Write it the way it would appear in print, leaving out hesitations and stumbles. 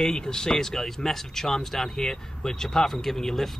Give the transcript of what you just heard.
Here you can see it's got these massive chimes down here, which apart from giving you lift,